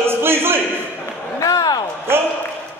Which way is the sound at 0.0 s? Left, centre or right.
Right.